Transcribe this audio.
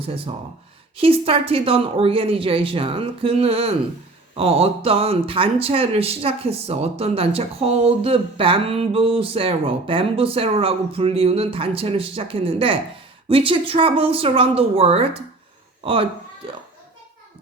곳에서. He started an organization. 그는 어떤 단체를 시작했어. 어떤 단체? Called Bamboosero. Bamboosero 불리우는 단체를 시작했는데 which travels around the world.